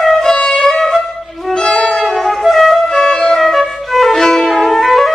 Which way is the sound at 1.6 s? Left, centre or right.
Centre.